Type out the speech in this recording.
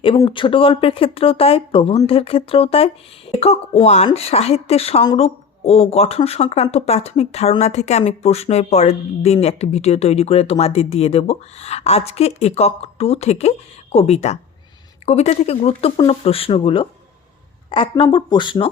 এবং ছোট গল্পের ক্ষেত্রেও তাই, প্রবন্ধের ক্ষেত্রেও তাই। একক 1 সাহিত্যের সংরূপ ও গঠন সংক্রান্ত প্রাথমিক ধারণা থেকে আমি প্রশ্নের পরের দিন একটি ভিডিও তৈরি করে তোমাদের দিয়ে দেব। আজকে একক 2 থেকে কবিতা থেকে গুরুত্বপূর্ণ প্রশ্নগুলো। 1 নম্বর প্রশ্ন,